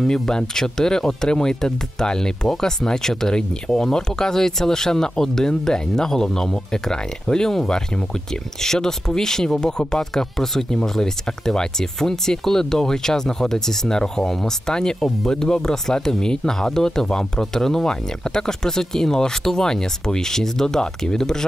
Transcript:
Mi Band 4 отримуєте детальний показ на 4 дні. Honor показується лише на один день на головному екрані в лівому верхньому куті. Щодо сповіщень, в обох випадках присутня можливість активації функції, коли довгий час знаходитесь в нерухомому стані, обидва браслети вміють нагадувати вам про тренування, а також присутні і налаштування сповіщень з додатків, відображають.